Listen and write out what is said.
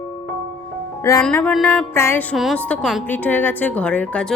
রান্নাবান্না প্রায় সমস্ত কমপ্লিট হয়ে গেছে, ঘরের কাজও।